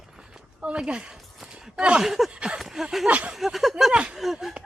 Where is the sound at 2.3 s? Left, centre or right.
Right.